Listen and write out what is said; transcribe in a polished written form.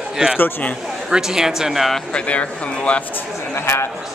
Yeah. Who's coaching you? Richie Hansen, right there on the left in the hat.